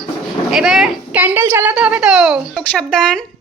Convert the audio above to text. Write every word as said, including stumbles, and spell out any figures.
এবার ক্যান্ডেল চালাতে হবে তো, চোখ সাবধান।